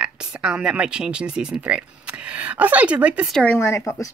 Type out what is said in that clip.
That might change in season 3. Also, I did like the storyline. I felt the